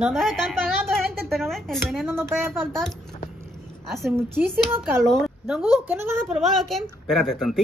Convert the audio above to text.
No nos están pagando, gente, pero ven, el veneno no puede faltar. Hace muchísimo calor. Don Gus, ¿qué nos vas a probar aquí? Espérate tantito.